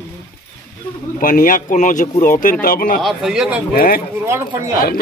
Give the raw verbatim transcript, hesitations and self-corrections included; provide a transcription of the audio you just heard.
पनिया कोनो जे कुरौते तब ना। हां सही है, तो हैं? पुरवान पनिया।